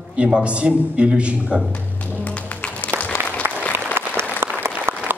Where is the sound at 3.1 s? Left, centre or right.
Left.